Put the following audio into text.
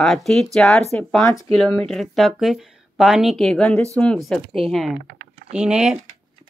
हाथी 4 से 5 किलोमीटर तक पानी के गंध सूंघ सकते हैं। इन्हें।